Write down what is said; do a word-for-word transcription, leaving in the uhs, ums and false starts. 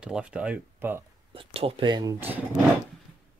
To lift it out, but the top end.